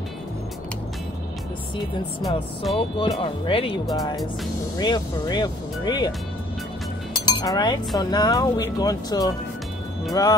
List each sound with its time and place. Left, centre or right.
2.2 s speech: centre
2.8 s speech: centre
7.2 s speech: centre